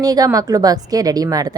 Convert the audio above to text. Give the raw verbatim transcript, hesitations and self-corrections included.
ಈಗ ಮಕ್ಕಳು ಬಾಕ್ಸ್ಗೆ ರೆಡಿ ಮಾಡ್ತಾ.